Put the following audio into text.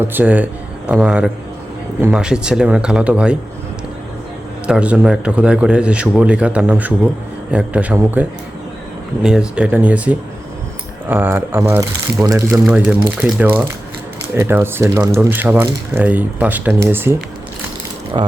হচ্ছে আমার মাসির ছেলে, মানে খালাতো ভাই, তার জন্য একটা খোদাই করে যে শুভ লেখা, তার নাম শুভ, একটা শামুকে নিয়ে এটা নিয়েছি। আর আমার বোনের জন্য এই যে মুখে দেওয়া, এটা হচ্ছে লন্ডন সাবান, এই 5টা নিয়েছি।